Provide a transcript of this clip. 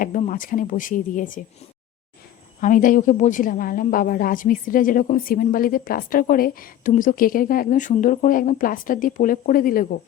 একদম মাঝখানে বসিয়ে দিয়েছে। আমি তাই ওকে বলছিলাম, আনলাম বাবা রাজমিস্ত্রিরা যেরকম সিমেন্ট বালিতে প্লাস্টার করে, তুমি তো কেকের গায়ে একদম সুন্দর করে একদম প্লাস্টার দিয়ে প্রলেপ করে দিলে গো।